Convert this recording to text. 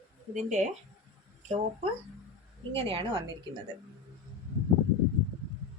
ഇതിന്റെ ടോപ്പ് ഇങ്ങനെയാണ് വന്നിരിക്കുന്നത്.